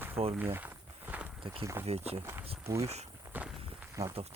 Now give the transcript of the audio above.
W formie takiego, wiecie, spójrz na to w